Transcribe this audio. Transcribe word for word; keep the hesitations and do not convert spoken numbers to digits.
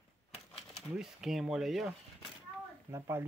No esquema, olha aí, ó. Na palhinha.